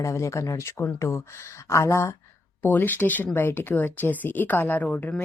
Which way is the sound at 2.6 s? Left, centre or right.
Left.